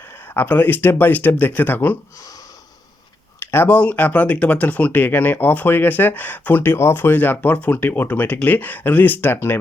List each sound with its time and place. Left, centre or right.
0.3 s speech: left
3.4 s a sound: left
3.7 s speech: left